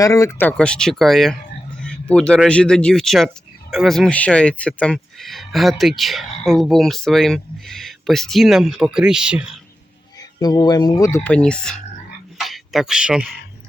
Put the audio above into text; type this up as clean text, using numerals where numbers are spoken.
Карлик також чекає подорожі до дівчат, возмущається там, гатить лбом своїм по стінам, по криші. Ну, Вова йому воду поніс. Так що.